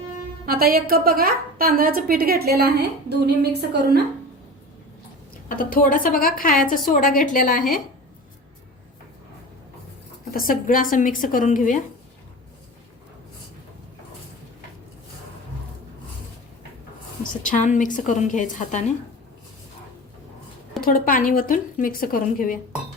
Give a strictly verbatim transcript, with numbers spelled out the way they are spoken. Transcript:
आता एक कप बघा तांदळाचं पीठ घेतलेलं आहे, दोन्ही मिक्स करून. आता थोडासा बघा खायचा सोडा घेतलेला आहे. आता सगळं असं मिक्स करून घेऊया. असं छान मिक्स करून घ्यायचं हाताने. थोडं पाणी वतून मिक्स करून घेऊया.